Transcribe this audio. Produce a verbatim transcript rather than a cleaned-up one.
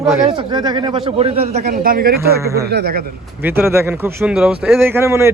পুরো গাড়ি চকচকে দেখেন, এবার বডিটা দেখেন, দামি গাড়ি তো, একটু বডিটা দেখা দেন। ভিতরে দেখেন খুব সুন্দর অবস্থা। এই যে এখানে মনে হয়।